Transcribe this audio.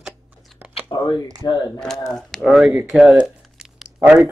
Or we could cut it in half. Or we could cut it. Already.